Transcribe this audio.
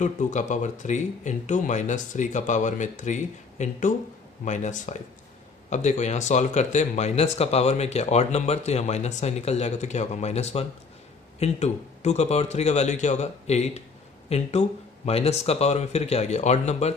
2 का power 3 into -3 का power में 3 इंटू -5। अब देखो यहाँ सॉल्व करते हैं, माइनस का पावर में क्या ऑड नंबर, तो यहाँ माइनस साइन निकल जाएगा, तो क्या होगा -1 इंटू 2 का पावर 3 का वैल्यू क्या होगा 8 इंटू माइनस का पावर में फिर क्या आ गया ऑड नंबर।